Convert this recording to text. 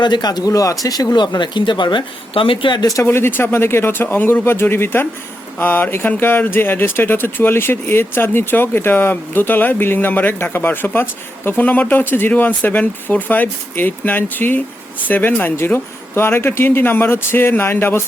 যে কাজগুলো আছে সেগুলো আপনারা কিনতে পারবেন। তো আমি একটু অ্যাড্রেসটা বলে দিচ্ছি আপনাদেরকে। এটা হচ্ছে অঙ্গরূপা জরিবিতান। আর এখানকার যে অ্যাড্রেসটা এটা হচ্ছে 44 এ চাঁদনি চক, এটা দোতলায়, বিল্ডিং নাম্বার 1, ঢাকা 1205। তো ফোন নাম্বারটা হচ্ছে 01745893790। তো আরেকটা টিএনটি নাম্বার হচ্ছে 9।